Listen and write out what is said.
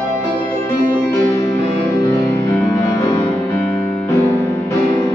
(no speech)